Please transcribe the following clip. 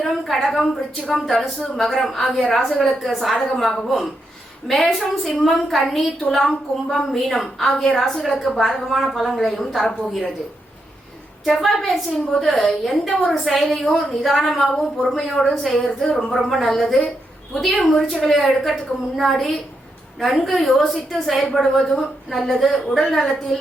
கடகம், விருச்சிகம், தனுசு, மகரம் ஆகிய ராசிகளுக்கு சாதகமாகவும், மேஷம், சிம்மம், கன்னி, துலாம், கும்பம், மீனம் ஆகிய ராசிகளுக்கு பாதகமான பலன்களையும் தரப்போகிறது. செவ்வாய் பயிற்சியின் போது எந்த ஒரு செயலையும் நிதானமாகவும் பொறுமையோடும் செய்யறது ரொம்ப ரொம்ப நல்லது. புதிய முயற்சிகளை எடுக்கிறதுக்கு முன்னாடி நன்கு யோசித்து செயல்படுவதும் நல்லது. உடல் நலத்தில்